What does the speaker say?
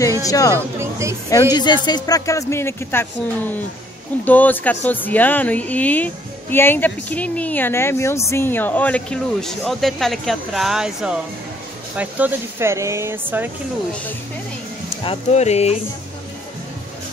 Gente, ó. É um 16 para aquelas meninas que tá com 12, 14 anos e ainda pequenininha, né? Mionzinha, ó. Olha que luxo. Olha o detalhe aqui atrás, ó. Faz toda a diferença. Olha que luxo. Toda a diferença. Adorei.